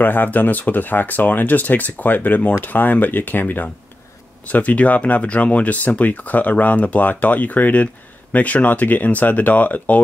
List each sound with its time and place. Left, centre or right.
0.0 s speech: left